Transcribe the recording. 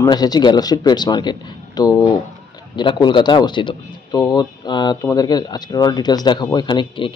আমরা এসেছি gallop street pets market, তো যেটা কলকাতায় অবস্থিত। তো তোমাদেরকে আজকের ডিটেলস দেখাবো এখানে।